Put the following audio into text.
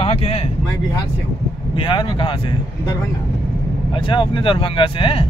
कहाँ के हैं? मैं बिहार से हूँ। बिहार में कहाँ से हैं? दरभंगा। अच्छा, अपने दरभंगा से हैं?